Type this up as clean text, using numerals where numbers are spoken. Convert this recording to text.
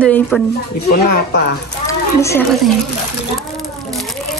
Duwe iPhone. iPhone apa? Ini siapa sih?